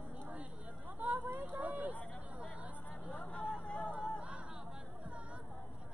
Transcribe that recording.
Come on, Wiggly!